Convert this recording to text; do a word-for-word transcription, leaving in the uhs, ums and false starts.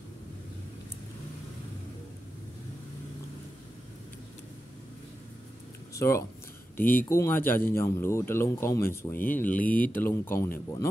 ဆိုတော့ ဒီကိုငါးကြာခြင်းကြောင့်မလို့ တလုံးကောင်းမယ်ဆိုရင် လေးတလုံးကောင်းတယ်ပေါ့နော်။